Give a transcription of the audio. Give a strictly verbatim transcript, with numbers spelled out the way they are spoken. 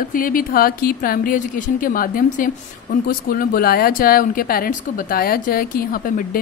के लिए भी था कि प्राइमरी एजुकेशन के माध्यम से उनको स्कूल में बुलाया जाए, उनके पेरेंट्स को बताया जाए कि यहाँ पे मिड डे।